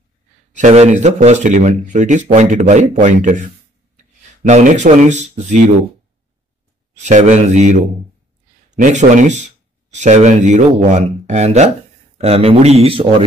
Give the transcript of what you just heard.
7 is the first element, so it is pointed by a pointer. Now next one is 0, 7, 0. Next one is 7, 0, 1, and the memory is or